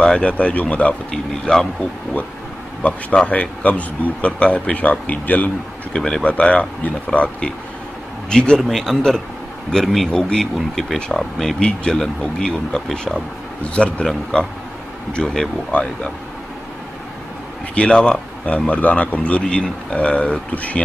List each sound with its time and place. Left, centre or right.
0.0 s a man's voice: centre
1.1 s speech: centre
2.8 s a man's voice: centre
5.9 s a man's voice: centre
17.7 s a man's voice: centre